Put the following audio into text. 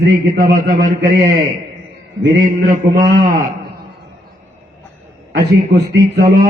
किताबाचा मानकरी आहे वीरेंद्र कुमार. अशी कुस्ती चालू.